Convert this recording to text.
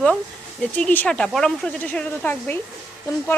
এবং যে চিকিৎসাটা, পরামর্শ যেটা সেটা তো থাকবেই। যেমন।